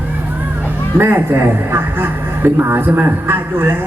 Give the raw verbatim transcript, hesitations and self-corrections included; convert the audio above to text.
แม่แจ เป็นหมาใช่ไหม อ่ะอยู่แล้ว